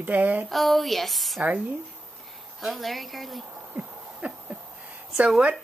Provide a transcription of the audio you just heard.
Dad? Oh, yes. Are you? Oh, Larry Curly. So what